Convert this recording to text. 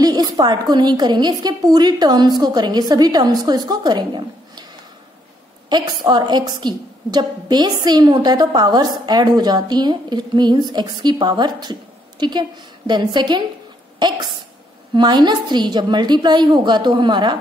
इस पार्ट को नहीं करेंगे, इसके पूरी टर्म्स को करेंगे, सभी टर्म्स को इसको करेंगे हम। X और x की जब बेस सेम होता है तो पावर्स ऐड हो जाती हैं, it means x की पावर 3, ठीक है। Then second x minus 3 जब मल्टीप्लाई होगा तो हमारा।